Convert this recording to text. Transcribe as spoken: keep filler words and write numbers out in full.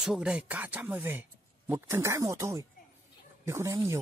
Xuống ở đây cả trăm mới về. Một từng cái một thôi. Đừng có ném nhiều.